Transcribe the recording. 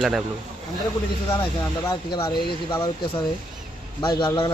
আমরা কোনো কিছু জানাইছে না, আমরা বাড়ি থেকে বার হয়ে গেছি বাবার অত্যাচারে, বাড়ি যাওয়ার।